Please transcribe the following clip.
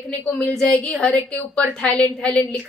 देखने को मिल जाएगी। हर एक के ऊपर थाईलैंड थाईलैंड लिखा।